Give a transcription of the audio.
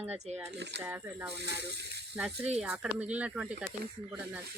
చేయాలి, స్టాఫ్ ఎలా ఉన్నారు, నర్సరీ అక్కడ మిగిలినటువంటి కటింగ్స్ని కూడా నర్సరీ.